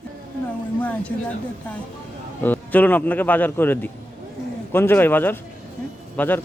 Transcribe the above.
না, ওই মানুষের যা দেয় তাই। চলুন আপনাকে বাজার করে দিই। কোন জায়গায় বাজার? বাজার।